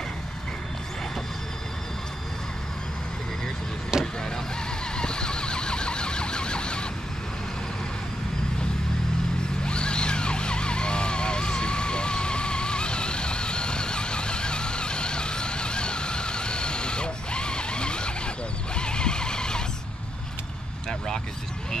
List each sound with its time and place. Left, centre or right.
3.9 s vehicle: centre
4.9 s vehicle: left
9.6 s vehicle: left